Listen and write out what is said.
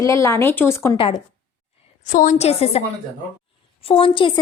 చెల్లెల్లానే చూసుకుంటాడు. ఫోన్ చేసేసా.